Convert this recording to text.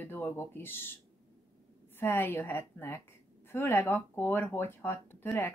Dolgok is feljöhetnek. Főleg akkor, hogyha